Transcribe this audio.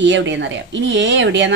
എവിടെയെന്നറിയാം. ഇനി എ എവിടെയാന്ന്